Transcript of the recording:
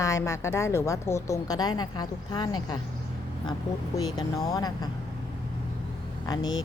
ไลน์มาก็ได้หรือว่าโทรตรงก็ได้นะคะ ทุกท่านนะคะ มาพูดคุยกันเนาะนะคะ อันนี้